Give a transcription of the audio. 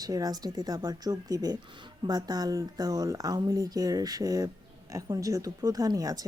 সে রাজনীতিতে আবার যোগ দিবে বা তার দল আওয়ামী লীগের সে এখন যেহেতু প্রধানই আছে।